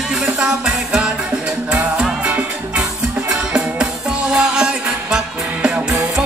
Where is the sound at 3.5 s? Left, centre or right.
Centre.